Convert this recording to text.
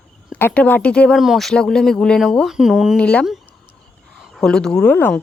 একটা বাটিতে এবার মশলাগুলো আমি গুলে নেবো। নুন নিলাম, হলুদ গুঁড়ো, লঙ্কা।